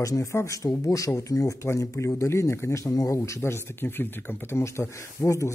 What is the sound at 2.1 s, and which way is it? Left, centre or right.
Speech, left.